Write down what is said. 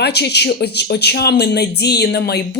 Бачачи очами надії на майбутнє.